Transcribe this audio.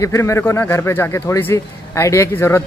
फिर मेरे को ना घर पे जाके थोड़ी सी आइडिया की ज़रूरत।